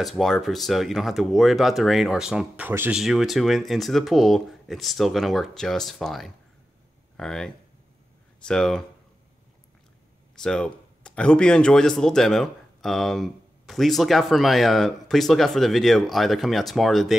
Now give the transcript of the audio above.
That's waterproof, so you don't have to worry about the rain or if someone pushes you into the pool, it's still gonna work just fine. All right. So I hope you enjoyed this little demo. Please look out for the video either coming out tomorrow or the day.